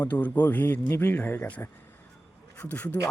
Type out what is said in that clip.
দূর গভীর নিবিড় হয়ে গেছে। শুধু শুধু।